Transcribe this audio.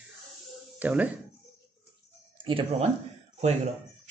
তাহলে এটা প্রমাণ হয়ে গেল।